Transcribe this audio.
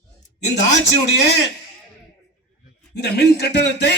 இந்த ஆட்சியுடைய இந்த மின் கட்டணத்தை.